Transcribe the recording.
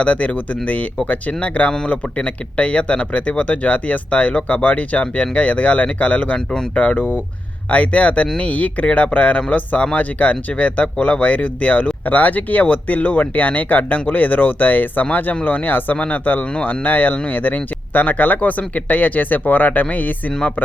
కథ తిరుగుతుంది. ఒక చిన్న గ్రామంలో పుట్టిన కిట్టయ్య తన ప్రతిభతో జాతీయ స్థాయిలో కబడ్డీ ఛాంపియన్గా ఎదగాలని కలలు కంటూ ఉంటాడు. అయితే అతన్ని ఈ క్రీడా ప్రయాణంలో సామాజిక అణచివేత, కుల వైరుధ్యాలు, రాజకీయ ఒత్తిళ్లు వంటి అనేక అడ్డంకులు ఎదురవుతాయి. సమాజంలోని అసమానతలను, అన్యాయాలను ఎదిరించి తన కల కోసం కిట్టయ్య చేసే పోరాటమే ఈ సినిమా.